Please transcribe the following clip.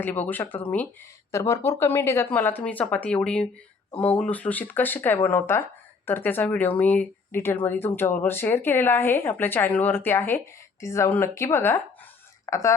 बघू शकता तुम्ही. तर भरपूर कमेंट येतात मला, तुम्ही चपाती एवढी मऊ लुसलुशीत कशी काय बनवता? तर त्याचा व्हिडिओ मी डिटेलमध्ये तुमच्याबरोबर शेअर केलेला आहे, आपल्या चॅनलवरती आहे, तिथे जाऊन नक्की बघा. आता.